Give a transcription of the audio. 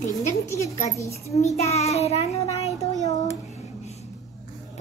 된장찌개까지 있습니다. 계란 후라이도요.